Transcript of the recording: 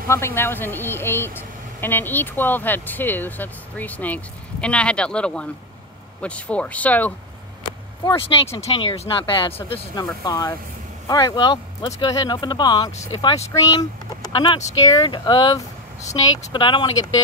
Pumping, that was an E8. And then E12 had 2, so that's 3 snakes. And I had that little one, which is 4. So 4 snakes in 10 years, not bad. So this is number 5. All right, well, let's go ahead and open the box. If I scream, I'm not scared of snakes, but I don't want to get bit.